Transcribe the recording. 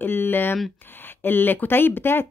الكتيب بتاع.